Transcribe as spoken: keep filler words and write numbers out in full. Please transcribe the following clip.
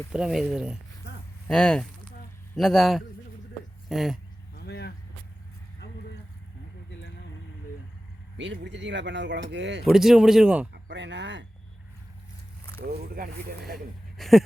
சூப்பராக மேயுது பாருங்க. ஆ, என்னதான்? ஆ. மீன் பிடிச்சிட்டீங்களா பண்ண ஒரு குழம்புக்கு? பிடிச்சிருக்கோம், பிடிச்சிருக்கோம். அப்புறம் என்ன, ஒரு வீட்டுக்கு அனுப்பிட்டு.